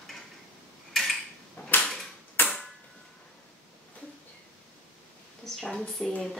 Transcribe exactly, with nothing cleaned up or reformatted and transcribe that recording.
Just trying to see if